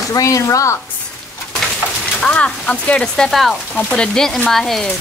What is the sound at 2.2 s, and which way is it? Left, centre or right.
Speech, left.